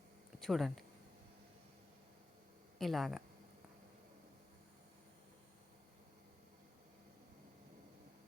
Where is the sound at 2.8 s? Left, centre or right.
Centre.